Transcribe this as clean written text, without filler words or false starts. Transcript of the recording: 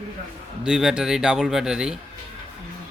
দুই battery, double battery.